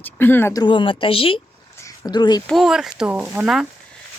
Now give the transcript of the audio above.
На другому етажі, другий поверх, то вона.